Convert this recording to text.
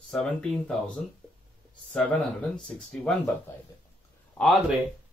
17,761 ಬರ್ತಾ ಇದೆ. ಆದ್ರೆ